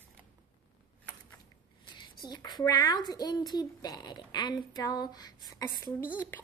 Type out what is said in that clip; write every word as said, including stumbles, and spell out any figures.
He crawled into bed and fell asleep.